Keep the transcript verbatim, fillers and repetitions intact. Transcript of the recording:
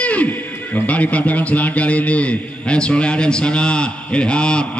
Kembali pantangan serangan kali ini. Soleh ada di sana. Ilham.